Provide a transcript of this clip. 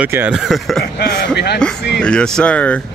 Look at it. Behind the scenes. Yes, sir.